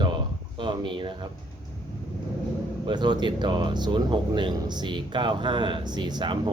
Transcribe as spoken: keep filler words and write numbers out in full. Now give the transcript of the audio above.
ต่อก็มีนะครับ เบอร์โทรติดต่อ ศูนย์ หก หนึ่ง สี่ เก้า ห้า สี่ สาม